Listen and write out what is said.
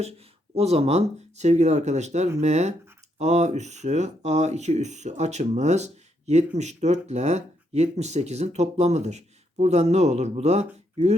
O zaman sevgili arkadaşlar M A üssü A2 üssü açımız 74 ile 78'in toplamıdır. Buradan ne olur bu da?